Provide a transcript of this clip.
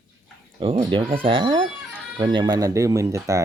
โอ้ เดี๋ยวก็สัก คนอย่างมันน่ะดื้อมึนจะตาย